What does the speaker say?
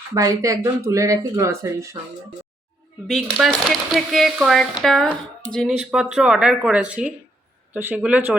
বাড়িতে একদম তুলে রাখি গ্রসারির সঙ্গে। বিগ বাস্কেট থেকে কয়েকটা জিনিসপত্র অর্ডার করেছি, তো সেগুলো চলে।